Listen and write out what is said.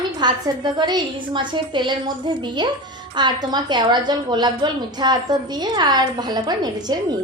আমি ভাত সেদ্ধ করে ইলিশ মাছের তেলের মধ্যে দিয়ে আর তোমার কেওড়া জল, গোলাপ জল, মিঠা আতর দিয়ে আর ভালো করে নেড়ে চেড়ে নিয়ে।